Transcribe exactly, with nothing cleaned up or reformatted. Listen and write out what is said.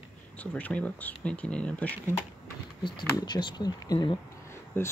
So for twenty bucks, nineteen ninety-nine plus shipping. This is the V H S player in the remote. This.